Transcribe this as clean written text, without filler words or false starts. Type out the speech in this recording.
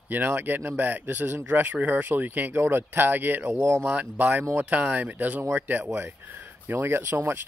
You're not getting them back. This isn't dress rehearsal. You can't go to Target or Walmart and buy more time. It doesn't work that way. You only got so much